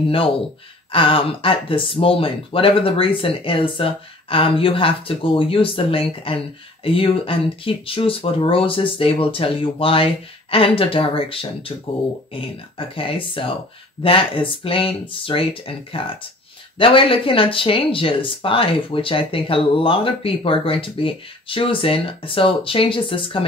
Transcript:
No, at this moment. Whatever the reason is, you have to go use the link and you and keep choose for the roses. They will tell you why and the direction to go in. Okay, so that is plain, straight, and cut. Then we're looking at changes 5, which I think a lot of people are going to be choosing. So changes is coming.